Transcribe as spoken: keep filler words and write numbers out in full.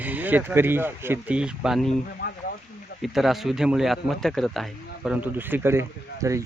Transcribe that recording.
शेतकरी शेती, पाणी, इतर असुविधेमुळे आत्महत्या करत आहे, परंतु दुसरीकडे जर.